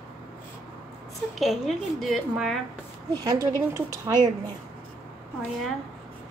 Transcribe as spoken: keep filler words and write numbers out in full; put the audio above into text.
It's okay. You can do it, Mark. My hands are getting too tired now. Oh, yeah?